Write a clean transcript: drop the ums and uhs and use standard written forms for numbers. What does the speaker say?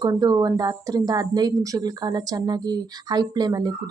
ಒಂದು 10ರಿಂದ 15 ನಿಮಿಷಗಳ ಕಾಲ ಚೆನ್ನಾಗಿ ಹೈ ಫ್ಲೇಮಲ್ಲಿ.